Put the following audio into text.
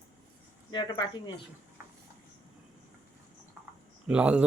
একটা বাটি নিয়ে আসো। লাল।